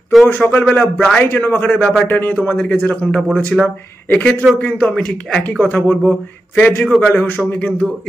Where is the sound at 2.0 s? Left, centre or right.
Left.